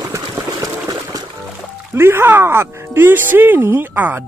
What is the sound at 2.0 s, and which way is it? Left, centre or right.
Speech, right.